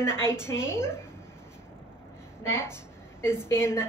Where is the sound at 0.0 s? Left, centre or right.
Centre.